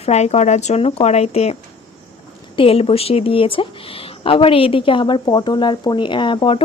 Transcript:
Fry করার জন্য কড়াইতে তেল বসিয়ে দিয়েছে। আবার এইদিকে আবার পটল আর পনির, পটল।